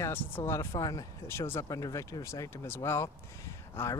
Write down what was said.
It's a lot of fun. It shows up under Victor Sanctum as well. I